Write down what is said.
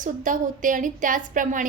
सुद्धा होते आणि त्याचप्रमाणे.